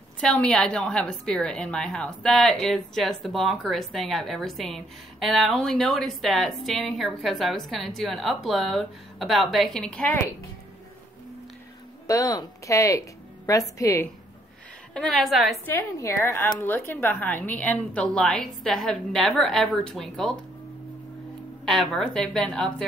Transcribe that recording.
Tell me I don't have a spirit in my house. That is just the bonkerest thing I've ever seen. And I only noticed that standing here because I was going to do an upload about baking a cake. Boom, cake, recipe. And then as I was standing here, I'm looking behind me and the lights that have never ever twinkled, ever, they've been up there.